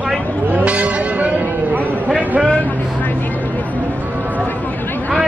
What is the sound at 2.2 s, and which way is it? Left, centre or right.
Speech, right.